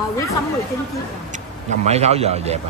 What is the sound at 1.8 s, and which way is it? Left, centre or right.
Speech, right.